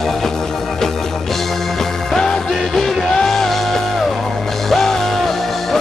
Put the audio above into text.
How did you know? Oh.